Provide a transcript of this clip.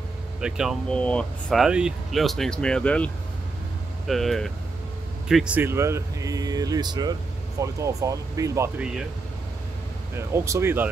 Det kan vara färg, lösningsmedel, kvicksilver i lysrör, farligt avfall, bilbatterier och så vidare.